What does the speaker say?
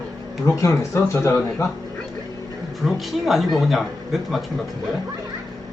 블로킹을 했어? 저 작은 애가? 블로킹 아니고 그냥 네트 맞춤 같은데.